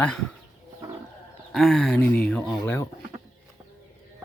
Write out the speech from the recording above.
นี่เขาออกแล้ว